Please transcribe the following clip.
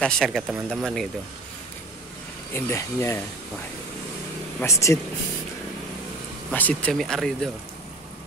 Kita share ke teman-teman gitu. Indahnya, wah, Masjid Jami Ar-Ridho.